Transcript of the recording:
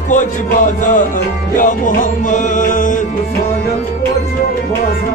کوچ بازار یا محمد۔ بہٕ ژھانڈن کوچو بازار۔